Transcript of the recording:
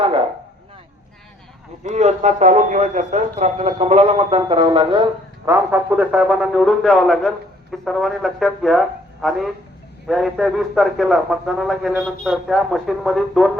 सांगा. ही योजना चालू ठेवायची असेल तर आपल्याला कमळाला मतदान करावं लागेल, राम सातपुते साहेबांना निवडून द्यावं लागेल. हे सर्वांनी लक्षात घ्या. आणि या येत्या 20 तारखेला मतदानाला गेल्यानंतर त्या मशीनमध्ये 2.